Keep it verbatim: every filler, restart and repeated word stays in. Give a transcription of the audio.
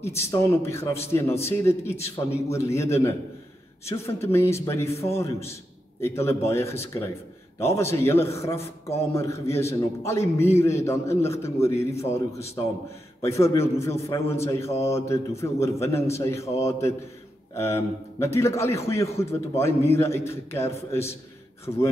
Iets staan op die grafsteen, dan sê dit iets van die oorledene. So vind 'n mens by die farao's het hulle baie geskryf. Daar was 'n hele grafkamer gewees en op al die mure het dan inligting oor hierdie farao gestaan. Byvoorbeeld hoeveel vrouens hy gehad het, hoeveel oorwinnings hy gehad het. Um, natuurlik al die goeie goed wat op daai mure uitgekerf is, gewoon.